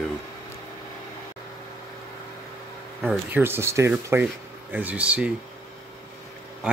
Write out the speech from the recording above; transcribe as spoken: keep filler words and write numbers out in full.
All right, here's the stator plate. As you see,